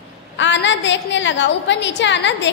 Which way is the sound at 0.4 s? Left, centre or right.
Left.